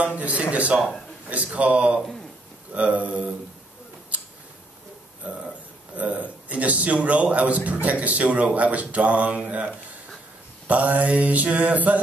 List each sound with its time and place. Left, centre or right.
0.0 s speech: right
5.9 s speech: right
10.7 s mantra: right